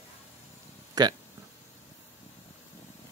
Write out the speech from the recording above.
כן.